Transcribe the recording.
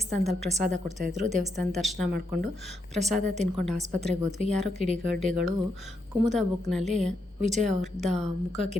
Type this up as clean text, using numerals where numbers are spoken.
ದೇವಸ್ಥಾನದಲ್ಲಿ ಪ್ರಸಾದ ಕೊಡ್ತಾಯಿದ್ರು. ದೇವಸ್ಥಾನ ದರ್ಶನ ಮಾಡಿಕೊಂಡು ಪ್ರಸಾದ ತಿನ್ಕೊಂಡು ಆಸ್ಪತ್ರೆಗೆ ಹೋದ್ವಿ. ಯಾರೋ ಕಿಡಿಗೇಡಿಗಳು ಕುಮುದ ಬುಕ್ನಲ್ಲಿ ವಿಜಯ್ ಅವ್ರದ್ದು ಮುಖ.